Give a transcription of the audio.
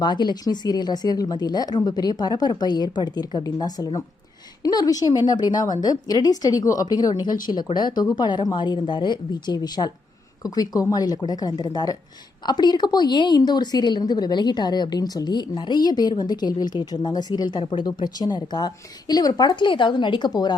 Bhagyalakshmi serial ரசிகர்கள் மத்தியில் ரொம்ப பெரிய பரபரப்பை ஏற்படுத்தியிருக்கு அப்படின்னு தான் சொல்லணும். இன்னொரு விஷயம் என்ன அப்படின்னா வந்து ரெடி ஸ்டெடி கோ அப்படிங்கிற ஒரு நிகழ்ச்சியில் கூட தொகுப்பாளராக மாறியிருந்தார் விஜே விஷால். குக் வித் கோமாளியில் கூட கலந்திருந்தார். அப்படி இருக்கப்போ ஏன் இந்த ஒரு சீரியலிருந்து இவர் விலகிட்டாரு அப்படின்னு சொல்லி நிறைய பேர் வந்து கேள்விகள் கேட்டிருந்தாங்க. சீரியல் தரப்பு எதுவும் பிரச்சனை இருக்கா, இல்லை ஒரு படத்தில் ஏதாவது நடிக்க போறாரா?